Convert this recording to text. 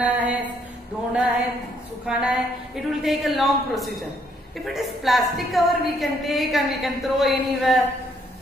है, धोना है, सुखाना है. It will take a long procedure. If it is plastic cover, we can take and we can throw anywhere.